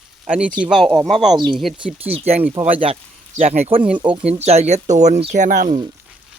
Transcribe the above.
อันนี้ที่เว้าออกมาเว้านี่ เฮ็ดคลิปชี้แจงนี่ เพราะว่าอยากให้คนเห็นอกเห็นใจเหลือโตนแค่นั้น